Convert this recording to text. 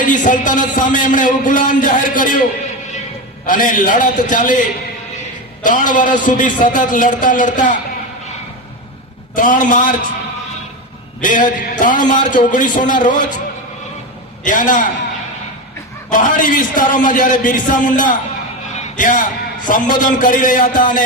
સલ્તનત સામે એમણે ઉલગુલાન જાહેર કર્યું અને લડત ચાલી. 3 વર્ષ સુધી સતત લડતા લડતા 3 માર્ચ 1900ના રોજ ત્યાંના પહાડી વિસ્તારોમાં જ્યારે બિરસા મુંડા ત્યાં સંબોધન કરી રહ્યા હતા અને